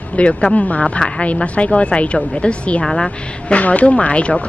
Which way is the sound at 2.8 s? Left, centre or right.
Centre.